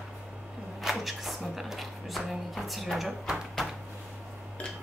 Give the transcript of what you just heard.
Hemen uç kısmı da üzerine getiriyorum.